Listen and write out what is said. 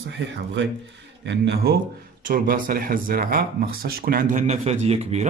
صحيحة، vrai، لأنه التربة صالحة للزراعة ما خصهاش تكون عندها النفاذية كبيرة.